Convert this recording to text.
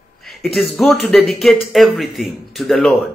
It is good to dedicate everything to the Lord.